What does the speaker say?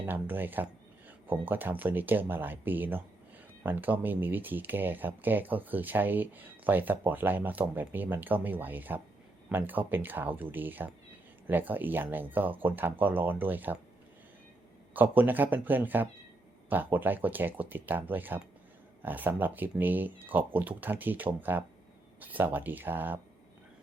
นำด้วยครับ ผมก็ทำเฟอร์นิเจอร์มาหลายปีเนาะ มันก็ไม่มีวิธีแก้ครับ แก้ก็คือใช้ไฟสปอตไลท์มาส่องแบบนี้มันก็ไม่ไหวครับ มันก็เป็นขาวอยู่ดีครับ และก็อีกอย่างหนึ่งก็คนทำก็ร้อนด้วยครับ ขอบคุณนะครับเพื่อนๆครับ ฝากกดไลค์กดแชร์กดติดตามด้วยครับ สำหรับคลิปนี้ขอบคุณทุกท่านที่ชมครับ สวัสดีครับ